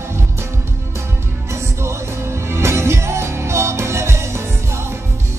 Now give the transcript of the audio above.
Estoy pidiendo clemencia.